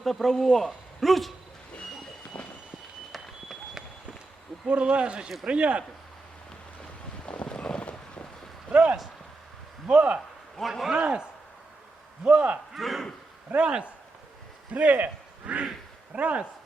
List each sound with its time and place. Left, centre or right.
0.0 s a woman's voice: centre
2.3 s train: left
4.6 s speech: right
7.3 s boat: left
8.7 s speech: right
10.6 s a man's voice: centre
10.9 s speech: right
12.2 s speech: right
12.7 s a man's voice: centre
13.6 s speech: centre